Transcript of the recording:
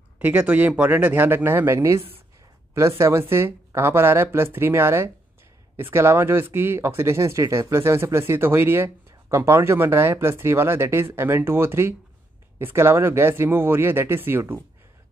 ठीक है, तो ये इंपॉर्टेंट है, ध्यान रखना है। मैग्नीज +7 से कहाँ पर आ रहा है, +3 में आ रहा है। इसके अलावा जो इसकी ऑक्सीडेशन स्टेट है +7 से +3 तो हो ही रही है। कंपाउंड जो बन रहा है +3 वाला that is Mn2O3। इसके अलावा जो गैस रिमूव हो रही है that is CO2।